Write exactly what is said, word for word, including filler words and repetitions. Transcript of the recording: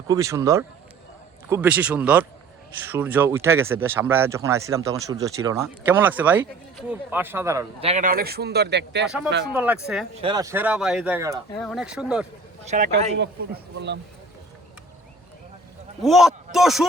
খুবই সুন্দর, খুব বেশি সুন্দর। সূর্য উঠে গেছে বেশ, আমরা যখন আইছিলাম তখন সূর্য ছিল না। কেমন লাগছে ভাই? খুব অসাধারণ, জায়গাটা অনেক সুন্দর দেখতে। অসম্ভব সুন্দর লাগছে। সেরা সেরা ভাই এই জায়গাটা। হ্যাঁ, অনেক সুন্দর, সেরা একটা উপভোগ করলাম। অত।